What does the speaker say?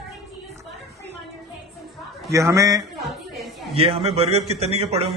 ये हमें बर्गर कितने के पड़े होंगे?